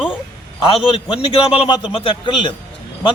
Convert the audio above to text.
ఆదోని కొన్ని గ్రామాలు మాత్రం, ಮತ್ತೆ ఎక్కడ లేదు.